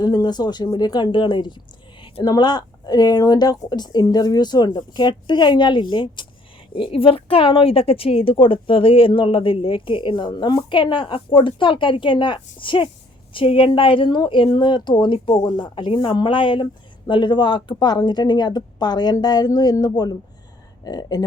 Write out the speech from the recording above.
നിങ്ങൾ social media കണ്ടു കാണുമായിരിക്കും. നമ്മളാ രേണുവിന്റെ ഇന്റർവ്യൂസും ഉണ്ട്. കേട്ട് കഴിഞ്ഞാലില്ലേ, ഇവർക്കാണോ ഇതൊക്കെ ചെയ്ത് കൊടുത്തത് എന്നുള്ളതില്ലേ, നമുക്ക് തന്നെ ആ കൊടുത്ത ആൾക്കാർക്ക് തന്നെ ചെയ്യണ്ടായിരുന്നു എന്ന് തോന്നിപ്പോകുന്ന, അല്ലെങ്കിൽ നമ്മളായാലും നല്ലൊരു വാക്ക് പറഞ്ഞിട്ടുണ്ടെങ്കിൽ അത് പറയണ്ടായിരുന്നു എന്ന് പോലും എന്നെ.